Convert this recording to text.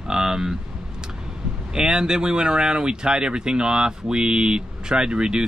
And then we went around and we tied everything off. We tried to reduce